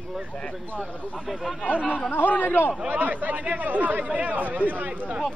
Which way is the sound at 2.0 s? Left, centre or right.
Left.